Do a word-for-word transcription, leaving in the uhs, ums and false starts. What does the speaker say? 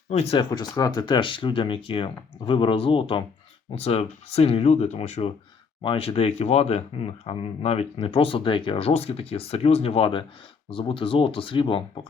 Ну і це я хочу сказати теж людям, які вибрали золото. Ну, це сильні люди, тому що, маючи деякі вади, ну, а навіть не просто деякі, а жорсткі такі, серйозні вади, здобути золото, срібло.